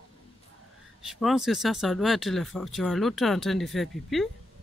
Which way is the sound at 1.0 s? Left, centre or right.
Centre.